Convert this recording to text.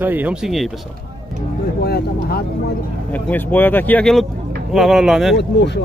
Aí, vamos seguir aí, pessoal. Dois boiados amarrados, é com esse boiado aqui, aquele lá, né?